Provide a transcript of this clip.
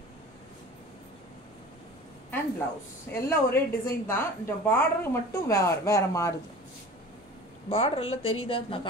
And blouse எல்லாம் ஒரே design தான். இந்த பார்டர் மட்டும் வேறு வேறு மாறுது. பார்டர் எல்லாம் தெரியுதா? நான்.